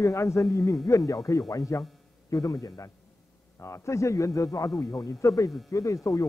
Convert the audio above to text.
愿安身立命，愿了可以还乡，就这么简单。啊，这些原则抓住以后，你这辈子绝对受用。